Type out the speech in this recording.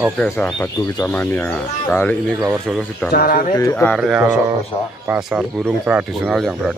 Oke sahabatku Kicaumania, kali ini Klower Solo sudah masuk di areal pasar burung tradisional yang berada